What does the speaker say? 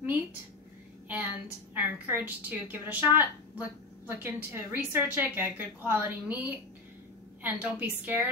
meat and are encouraged to give it a shot. Look into research it, get good quality meat, and don't be scared.